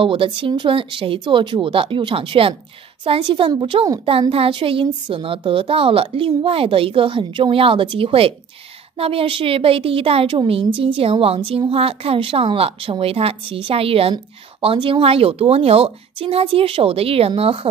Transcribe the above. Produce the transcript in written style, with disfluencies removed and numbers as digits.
我的青春谁做主》的入场券。虽然戏份不重，但他却因此呢得到了另外的一个很重要的机会，那便是被第一代著名经纪人王京花看上了，成为他旗下艺人。王金花有多牛？经他接手的艺人呢，很。